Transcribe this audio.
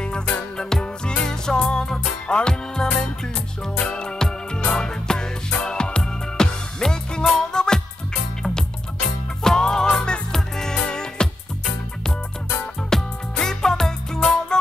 And the musician are in lamentation, lamentation, making all the whip for Mr. Diggs. Keep on making all the